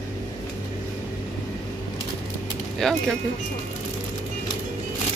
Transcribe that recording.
Ja, okay.